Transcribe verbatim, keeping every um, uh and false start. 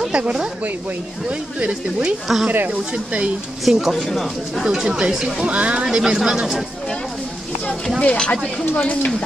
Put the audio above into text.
¿Te acuerdas? Buey, buey. Buey, ¿tú eres de buey? Ajá. Creo. De ochenta y cinco. De ochenta y cinco. Ah, de mi hermana. 근데 아주 큰 거는.